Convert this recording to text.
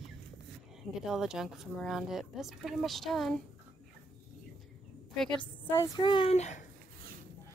And get all the junk from around it. But it's pretty much done. Pretty good size wren.